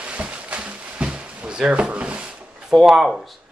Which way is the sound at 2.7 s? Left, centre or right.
Centre.